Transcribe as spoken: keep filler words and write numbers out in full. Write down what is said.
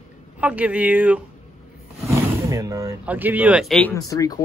I'll give you... Give me a nine. I'll give you an eight and three quarters.